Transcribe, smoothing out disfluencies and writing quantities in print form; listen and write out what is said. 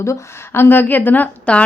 ಹಂಗಾಗಿ ಅದನ್ನು.